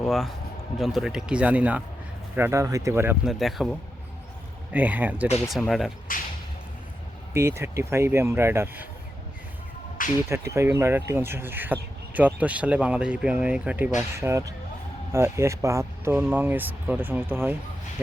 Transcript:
যন্ত্র, এটা কি জানি না, রাডার হইতে পারে, আপনার দেখাবো। হ্যাঁ, যেটা বলছিলাম radar, P-35M radar. P-35M রাডারটি 1974 সালে বাংলাদেশের বিমানের ঘাঁটি বাসার S-72 নং স্কোয়াডে সংযুক্ত হয়।